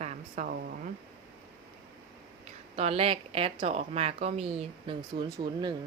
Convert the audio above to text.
32 ตอนแรกแอดเจาะออกมาก็มี 1001